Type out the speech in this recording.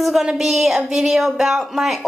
This is going to be a video about my